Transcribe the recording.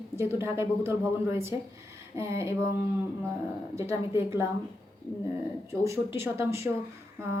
যেহেতু ঢাকায় বহুতল ভবন রয়েছে এবং যেটা আমি দেখলাম 64%।